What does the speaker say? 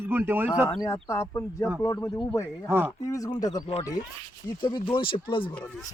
गुंठेमध्ये. आणि आता आपण ज्या प्लॉट मध्ये उभं आहे, हा 23 गुंठ्याचा प्लॉट आहे. इथं बी 200 प्लस भरली.